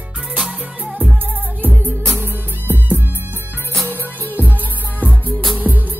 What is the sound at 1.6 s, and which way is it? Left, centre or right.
Music, right.